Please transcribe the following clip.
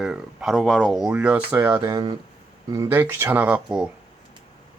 바로바로 올렸어야 되는데 귀찮아 갖고.